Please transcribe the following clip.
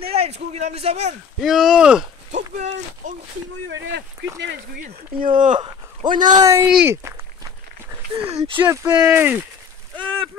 Ned regnskogen, alle sammen! Ja! Toppen! Og ting å gjøre! Kutt ned regnskogen. Ja! Å nei! Søppel!